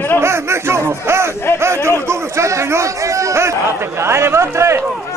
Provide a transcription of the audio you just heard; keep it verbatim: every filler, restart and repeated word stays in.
Е, Михо! Е, е, да му дуга сега треньор! Е! Айде вътре!